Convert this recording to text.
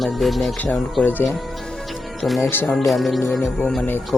আমাদের next round করেছে। তো নেক্সট রাউন্ডে আমি নিয়ে নেব মানে।